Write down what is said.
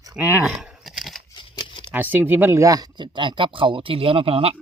สิ่งที่มันเหลือ กับข้าวที่เหลือเนาะพี่น้องเนาะ